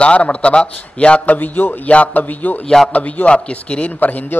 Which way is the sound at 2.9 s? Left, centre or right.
Left.